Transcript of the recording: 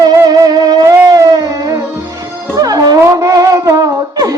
মনে রাখি।